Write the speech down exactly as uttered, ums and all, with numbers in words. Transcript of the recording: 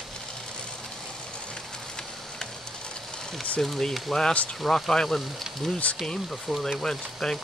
It's in the last Rock Island Blue scheme before they went bankrupt.